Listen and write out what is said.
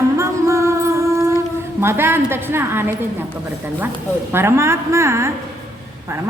ನಮ್ಮಮ್ಮ. ಮದ ಅಂದ ತಕ್ಷಣ ಆನೆದೇ ಜ್ಞಾಪಕ ಬರುತ್ತಲ್ವಾ? ಪರಮಾತ್ಮ.